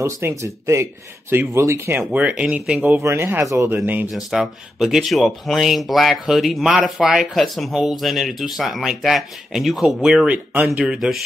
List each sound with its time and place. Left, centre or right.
0.0 s speech: right
1.3 s speech: right
1.6 s speech: right
2.0 s speech: right
3.0 s speech: right
4.1 s speech: centre
10.3 s speech: right
10.9 s speech: centre